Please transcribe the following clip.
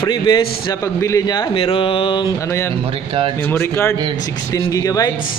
Freebies sa pagbili niya, merong ano yan? Memory card. Memory card, 16 gigabytes.